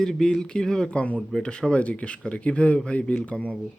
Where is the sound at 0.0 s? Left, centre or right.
Centre.